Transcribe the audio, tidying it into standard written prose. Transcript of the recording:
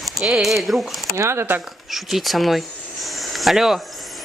Эй, эй, друг, не надо так шутить со мной. Алло.